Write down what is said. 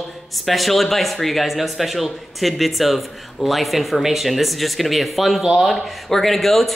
special advice for you guys, no special tidbits of life information. This is just gonna be a fun vlog. We're gonna go to